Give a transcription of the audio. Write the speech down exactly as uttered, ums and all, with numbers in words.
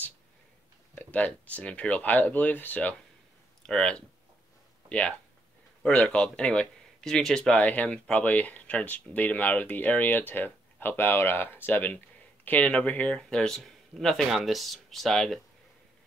That's an Imperial pilot, I believe. So, or, uh, yeah, whatever they're called. Anyway, he's being chased by him, probably trying to lead him out of the area to help out uh, Zeb and Kanan over here. There's nothing on this side.